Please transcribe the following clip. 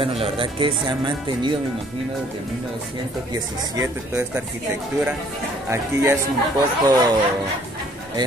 Bueno, la verdad que se ha mantenido, me imagino, desde 1917 toda esta arquitectura. Aquí ya es un poco, es